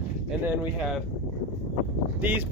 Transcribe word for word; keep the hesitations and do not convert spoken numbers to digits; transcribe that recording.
And then we have these.